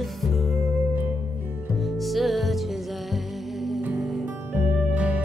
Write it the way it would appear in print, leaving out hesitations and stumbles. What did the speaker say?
Such as I.